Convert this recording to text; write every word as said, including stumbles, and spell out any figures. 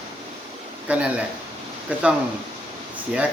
ก็นั่นแหละ ก็ต้องเสีย